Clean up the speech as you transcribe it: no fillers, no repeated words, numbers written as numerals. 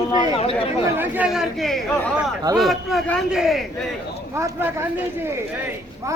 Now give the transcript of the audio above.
Mahatma Gandhi, Mahatma Gandhiji.